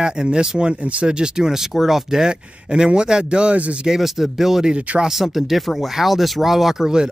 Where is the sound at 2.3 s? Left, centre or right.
Right.